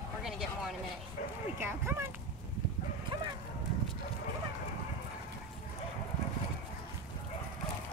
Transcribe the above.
We're going to get more in a minute. Here we go. Come on. Come on. Come on.